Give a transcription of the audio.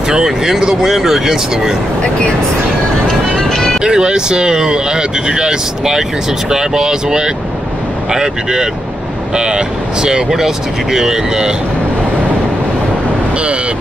Throwing into the wind or against the wind? Against. Anyway, so did you guys like and subscribe while I was away? I hope you did. So what else did you do in the